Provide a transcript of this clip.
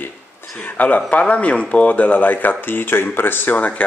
Sì. Allora, parlami un po' della Leica T, cioè impressione che